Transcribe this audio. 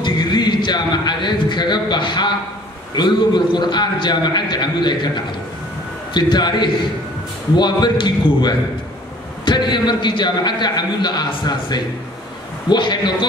Digrii jaamacadeed kaga baxa culuumul Qur'aan jaamacadda Camuud ay ka dhacdo fi taariikh waa markii koowaad tan iyo markii jaamacadda Camuud la aasaasay waxay noqon.